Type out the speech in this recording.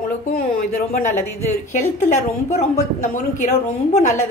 உங்களுக்கும் இது ரொம்ப நல்லது. இது ஹெல்த்தில் ரொம்ப ரொம்ப இந்த முருங்கைக்கீரை ரொம்ப நல்லது.